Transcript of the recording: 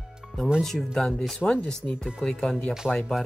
Now once you've done this one, just need to click on the apply button.